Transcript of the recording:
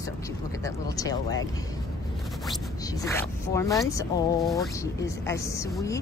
So cute. Look at that little tail wag. She's about 4 months old. She is as sweet.